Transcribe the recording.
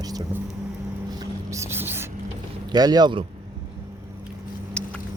Pis, pis, pis. Gel yavrum.